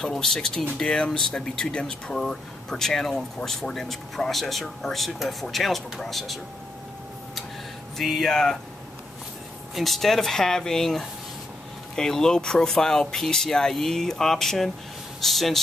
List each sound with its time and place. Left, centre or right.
0.0 s speech: centre
8.0 s speech: centre
9.8 s speech: centre